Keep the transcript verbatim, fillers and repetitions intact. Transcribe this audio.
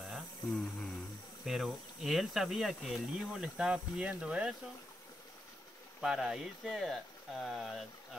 ¿Verdad? Ujú. Pero él sabía que el hijo le estaba pidiendo eso para irse a, a